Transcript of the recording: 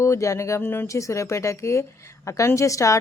జనగాం నుంచి సూర్యాపేటకి అక్కడి నుంచి స్టార్ట్.